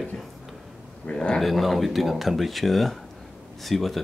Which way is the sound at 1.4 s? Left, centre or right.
Centre.